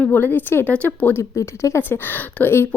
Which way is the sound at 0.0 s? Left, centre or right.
Left.